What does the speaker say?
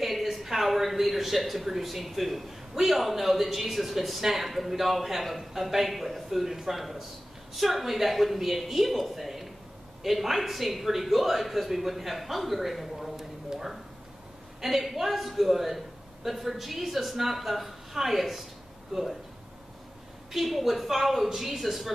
His power and leadership to producing food. We all know that Jesus could snap and we'd all have a banquet of food in front of us. Certainly that wouldn't be an evil thing. It might seem pretty good because we wouldn't have hunger in the world anymore. And it was good, but for Jesus, not the highest good. People would follow Jesus for